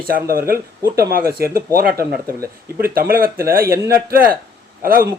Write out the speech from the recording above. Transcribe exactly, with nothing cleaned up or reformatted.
சார்ந்தவர்கள் கூட்டமாக சேர்ந்து போராட்டம் நடத்தவில்லை. இப்படி தமிழகத்தில் எண்ணற்ற, அதாவது.